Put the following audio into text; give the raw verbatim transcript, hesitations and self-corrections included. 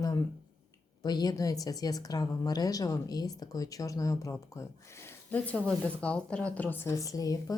Поєднується з яскравим мереживом і з такою чорною обробкою. До цього бюстгальтера труси сліпи.